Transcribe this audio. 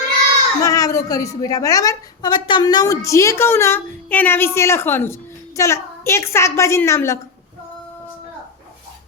મહાવરો કરીશું બેટા, બરાબર? હવે તમને હું જે કહું ને એના વિશે લખવાનું છે. ચલો, એક શાકભાજીનું નામ લખ.